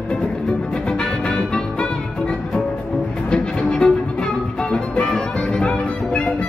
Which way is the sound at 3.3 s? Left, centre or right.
Centre.